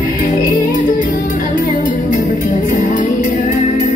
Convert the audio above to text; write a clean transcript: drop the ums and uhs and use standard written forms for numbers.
If you don't, I will never feel tired.